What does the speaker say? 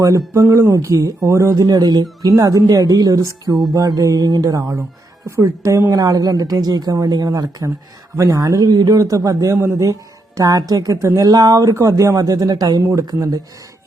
വലുപ്പങ്ങൾ നോക്കി ഓരോതിന്റെ ഇടയിൽ, പിന്നെ അതിന്റെ ഇടയിൽ ഒരു സ്ക്യൂബ ഡൈവിങ്ങിന്റെ ഒരാളും ഫുൾ ടൈം ഇങ്ങനെ ആളുകളെ എന്റർടൈൻ ചെയ്യിക്കാൻ വേണ്ടി ഇങ്ങനെ നടക്കുകയാണ്. അപ്പോൾ ഞാനൊരു വീഡിയോ എടുത്തപ്പോൾ അദ്ദേഹം വന്നത് ടാറ്റയൊക്കെ തന്ന് എല്ലാവർക്കും അദ്ദേഹം അദ്ദേഹത്തിന്റെ ടൈം കൊടുക്കുന്നുണ്ട്.